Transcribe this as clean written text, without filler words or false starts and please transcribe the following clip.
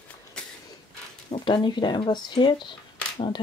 Ob da nicht wieder irgendwas fehlt. Und